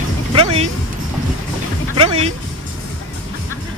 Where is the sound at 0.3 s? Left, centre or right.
Centre.